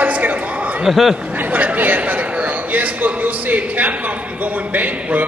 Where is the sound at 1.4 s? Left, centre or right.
Right.